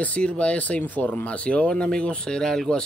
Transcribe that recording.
Sirva esa información, amigos. Era algo así.